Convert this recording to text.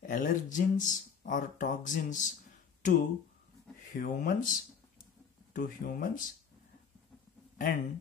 Allergens or toxins to humans and